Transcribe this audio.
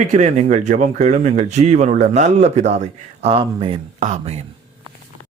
எங்கள் ஜெபம் கேளும் எங்கள் ஜீவனுள்ள நல்ல பிதாவே, ஆமேன், ஆமேன்.